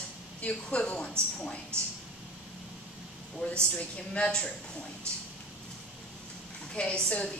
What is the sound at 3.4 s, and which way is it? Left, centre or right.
A woman's voice, left.